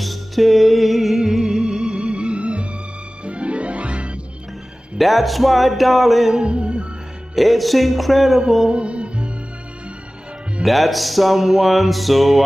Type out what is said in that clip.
Stay. That's why, darling, it's incredible that someone so